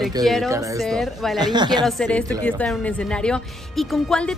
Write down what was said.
Quiero ser bailarín, quiero hacer esto, quiero estar en un escenario. ¿Y con cuál de